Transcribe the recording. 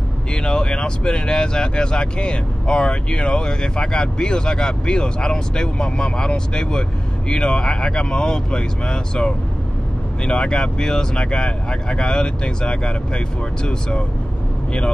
You know, and I'm spending it as I can. Or, you know, if I got bills, I got bills. I don't stay with my mama. I don't stay with, you know, I got my own place, man. So, you know, I got bills and I got other things that I got to pay for too. So, you know,